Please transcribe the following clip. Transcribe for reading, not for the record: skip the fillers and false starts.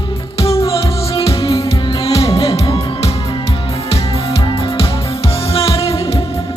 무엇이길래 나를.